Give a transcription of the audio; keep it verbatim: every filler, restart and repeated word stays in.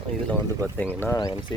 இதில் வந்து பார்த்திங்கன்னா எம்சி.